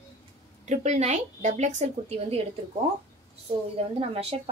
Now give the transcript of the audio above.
999 XXL kurti வந்து எடுத்திருக்கோம். So இதை வந்து நான் மெஷர்.